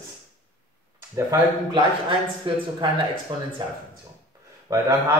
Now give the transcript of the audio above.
Der Fall q gleich 1 führt zu keiner Exponentialfunktion, weil dann